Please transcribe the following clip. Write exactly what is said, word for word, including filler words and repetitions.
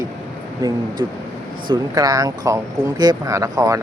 หนึ่งจุดศูนย์กลางของกรุงเทพมหานคร。